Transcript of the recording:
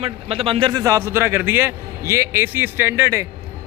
मतलब अंदर से साफ़ सुथरा कर दिया है। ये एसी स्टैंडर्ड है।